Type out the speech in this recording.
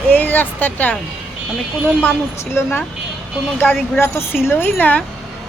এই রাস্তাটা মানে কোনো মানুষ ছিল না, কোনো গাড়ি ঘোড়া তো ছিলই না।